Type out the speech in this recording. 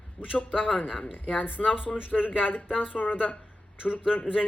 Bu çok daha önemli. Yani sınav sonuçları geldikten sonra da çocukların üzerine